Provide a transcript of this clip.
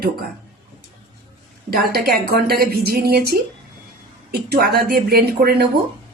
ঢোকা। ডালটাকে 1 ঘন্টাকে ভিজিয়ে নিয়েছি, একটু আদা দিয়ে ব্লেন্ড করে নেব।